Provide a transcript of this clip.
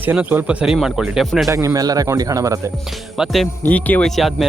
ಸಿಯನ್ನು ಸ್ವಲ್ಪ ಸರಿ ಮಾಡ್ಕೊಳ್ಳಿ. ಡೆಫಿನೆಟಾಗಿ ನಿಮ್ಮೆಲ್ಲರ ಅಕೌಂಟಿಗೆ ಹಣ ಬರುತ್ತೆ. ಮತ್ತು eKYC ಆದಮೇಲೆ.